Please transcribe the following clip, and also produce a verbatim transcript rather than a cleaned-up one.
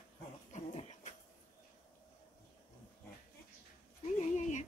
아야야야.